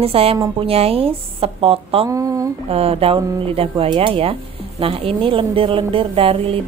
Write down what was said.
Ini saya mempunyai sepotong daun lidah buaya ya. Nah, ini lendir-lendir dari